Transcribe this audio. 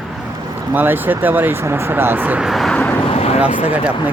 মালয়েশিয়াতে আবার এই সমস্যাটা আছে, মানে রাস্তাঘাটে আপনাকে।